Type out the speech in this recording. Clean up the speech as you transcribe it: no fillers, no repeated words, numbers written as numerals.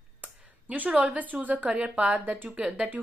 You should always choose a career path that you